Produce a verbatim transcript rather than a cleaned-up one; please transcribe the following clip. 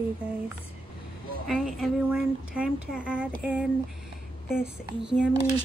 You guys. All right, everyone, time to add in this yummy.